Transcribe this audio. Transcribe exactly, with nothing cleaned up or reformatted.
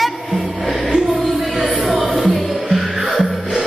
You only made us all creative.